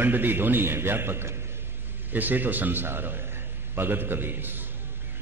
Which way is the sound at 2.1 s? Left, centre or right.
Right.